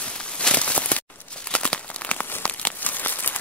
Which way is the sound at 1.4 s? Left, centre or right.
Left.